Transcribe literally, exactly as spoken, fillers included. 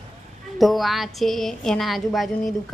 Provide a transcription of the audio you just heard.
તો આ છે એના આજુબાજુની દુકાન.